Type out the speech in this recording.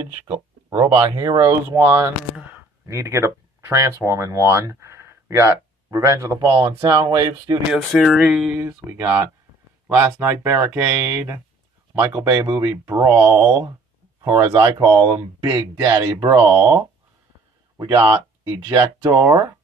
Robot Heroes one. Need to get a Transforming one. We got Revenge of the Fallen Soundwave Studio Series. We got Last Night Barricade. Michael Bay movie Brawl, or as I call him, Big Daddy Brawl. We got Ejector.